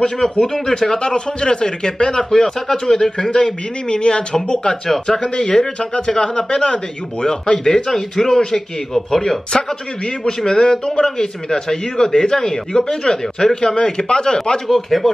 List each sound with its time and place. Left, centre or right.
0.0 s speech: centre
10.2 s speech: left
14.7 s speech: centre